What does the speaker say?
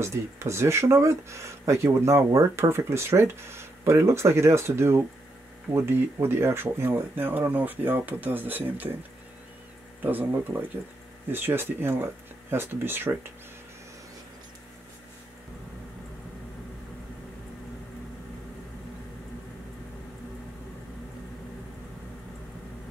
The position of it, like it would not work perfectly straight, but it looks like it has to do with the actual inlet. Now I don't know if the output does the same thing. Doesn't look like it. It's just the inlet has to be straight.